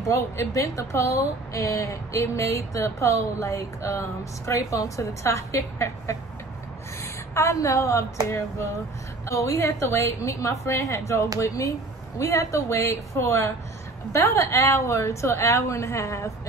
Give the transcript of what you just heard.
Broke, it bent the pole and it made the pole like scrape onto the tire. I know I'm terrible. So we had to wait. My friend had drove with me. We had to wait for about an hour to an hour and a half.